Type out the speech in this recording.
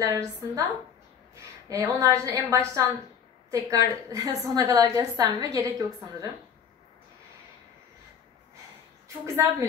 Arasında. Onun haricinde en baştan tekrar sona kadar göstermeme gerek yok sanırım. Çok güzel bir